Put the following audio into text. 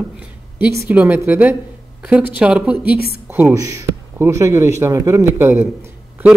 X kilometrede 40 çarpı x kuruş. Kuruşa göre işlem yapıyorum. Dikkat edin. 40.